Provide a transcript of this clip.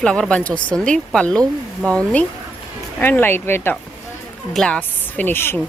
Flower bunch వస్తుంది. పళ్ళు బాగుంది and light weight glass finishing.